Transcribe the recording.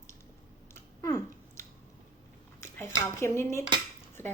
ไข่ขาวเค็มนิดๆแสดง